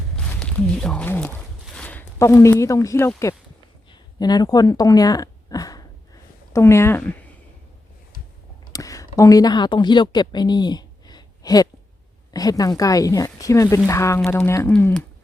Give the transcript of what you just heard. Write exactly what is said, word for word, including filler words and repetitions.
นี่โอ้ตรงนี้ตรงที่เราเก็บ เดี๋ยวนะทุกคนตรงเนี้ย ตรงเนี้ย ตรงนี้นะคะ ตรงที่เราเก็บไอ้นี่ เห็ด เห็ดหนังไก่เนี่ย ที่มันเป็นทางมาตรงเนี้ย อืม